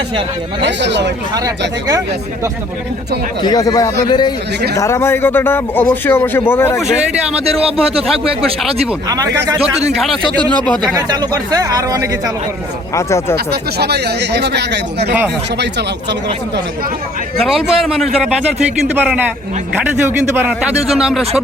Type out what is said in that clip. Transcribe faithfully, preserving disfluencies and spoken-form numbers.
আর কি, মানে সাড়ে আটটা থেকে দশটা পর্যন্ত। ঠিক আছে ভাই, আপনাদের এই ধারাবাহিকতাটা অবশ্যই অবশ্যই বজায় রাখবেন। অবশ্যই এটা আমাদের অব্যাহত থাকবে একবার সারা জীবন, আমার কাকা যতদিন ঘাটা ততদিন অব্যাহত থাকবে। কাকা চালু করছে, আর অনেকে চালু করবে। আচ্ছা আচ্ছা আচ্ছা। আস্তে আস্তে সবাই এ- এভাবে আগাইবো, সবাই চালাও চালু করার চিন্তা ভাবনা করবো। যারা অল্প আয়ের মানুষ, যারা বাজার থেকে কিনতে পারে না, ঘাটে থেকেও কিনতে পারে না, তাদের জন্য আমরা।